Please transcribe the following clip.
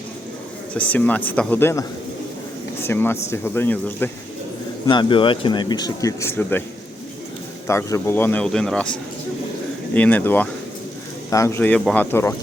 Це 17 година. В 17 годині завжди на бюветі найбільша кількість людей. Так вже було не один раз і не два. Так вже є багато років.